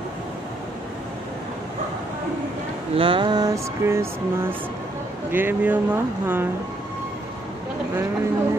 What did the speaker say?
Last Christmas, gave you my heart.